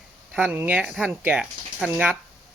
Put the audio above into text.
ท่านแงะท่านแกะท่านงัด